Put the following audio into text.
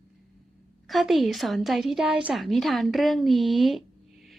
คติสอนใจที่ได้จากนิทานเรื่องนี้